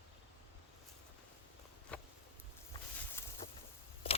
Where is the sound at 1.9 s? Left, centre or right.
Centre.